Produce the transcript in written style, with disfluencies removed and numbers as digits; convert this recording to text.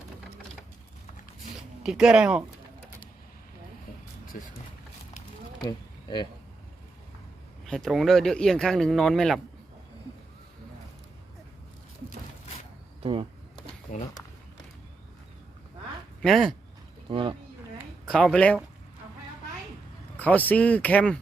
ติ๊กเกอร์อะไรเหรอ เออ ให้ตรงเด้อ เดี๋ยวเอียงข้างหนึ่งนอนไม่หลับ ตรง ตรงแล้ว นะ ตรงแล้ว เขาเอาไปแล้ว เขาซื้อแคม